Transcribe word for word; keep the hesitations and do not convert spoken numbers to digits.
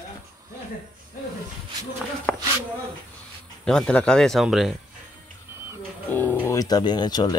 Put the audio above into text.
Levante la cabeza, hombre. Uy, está bien hecho.